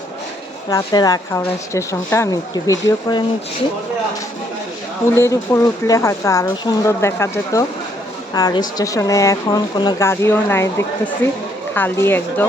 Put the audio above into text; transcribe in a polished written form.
রাতের আখাউড়া স্টেশনটা আমি একটু ভিডিও করে নিচ্ছি। পুলের উপর উঠলে হয়তো আরও সুন্দর দেখা যেত। আর স্টেশনে এখন কোনো গাড়িও নাই দেখতেছি, খালি একদম।